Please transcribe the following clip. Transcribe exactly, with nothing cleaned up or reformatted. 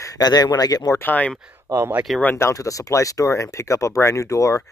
And then when I get more time, um, I can run down to the supply store and pick up a brand new door.